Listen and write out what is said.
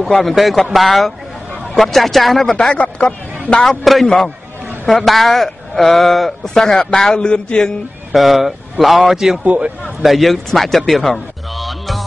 គាត់មែនទេគាត់ដើរគាត់ចាស់ចាស់ណាស់ប៉ុន្តែគាត់ដើរព្រិញហ្មងគាត់ដើរសឹងដើរលឿនជាងល្អជាងពួកដែលយើងស្ម័គ្រចិត្តទៀតផង។